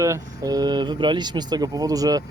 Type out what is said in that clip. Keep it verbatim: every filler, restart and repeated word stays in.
Wybraliśmy z tego powodu, że